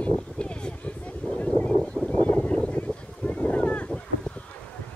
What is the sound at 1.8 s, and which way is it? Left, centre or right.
Boat, centre.